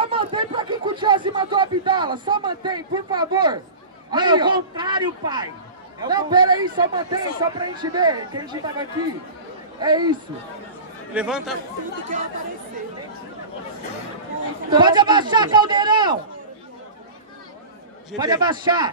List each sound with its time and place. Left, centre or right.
0.0 s a sound: centre
4.1 s speech: centre
11.1 s speech: centre
14.8 s speech: centre
18.1 s speech: centre